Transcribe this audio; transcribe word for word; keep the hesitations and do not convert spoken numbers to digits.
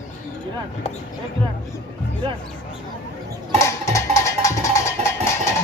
किरण, ए किरण, किरण.